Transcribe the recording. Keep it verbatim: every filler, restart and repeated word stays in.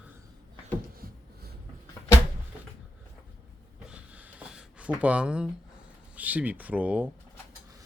후방 십이 퍼센트.